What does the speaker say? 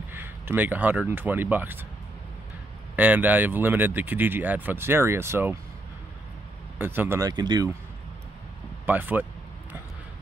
to make 120 bucks. And I have limited the Kijiji ad for this area, so it's something I can do by foot.